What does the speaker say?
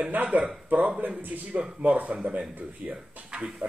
Another problem which is even more fundamental here with